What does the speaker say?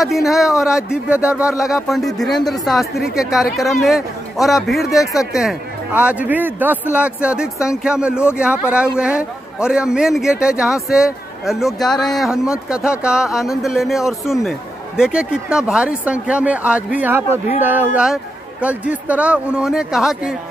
दिन है और आज दिव्य दरबार लगा पंडित धीरेन्द्र शास्त्री के कार्यक्रम में और आप भीड़ देख सकते हैं। आज भी 10 लाख से अधिक संख्या में लोग यहाँ पर आए हुए हैं और यह मेन गेट है जहाँ से लोग जा रहे हैं हनुमंत कथा का आनंद लेने और सुनने। देखिए कितना भारी संख्या में आज भी यहाँ पर भीड़ आया हुआ है। कल जिस तरह उन्होंने कहा कि